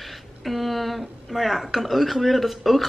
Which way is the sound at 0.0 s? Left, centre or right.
Centre.